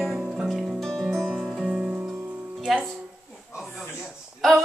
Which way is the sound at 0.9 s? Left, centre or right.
Centre.